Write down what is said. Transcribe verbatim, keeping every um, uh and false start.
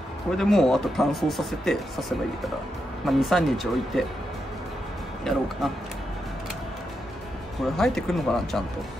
これでもうあと乾燥させて刺せばいいから、まあ、に、さんにち置いてやろうかな。これ生えてくるのかな、ちゃんと。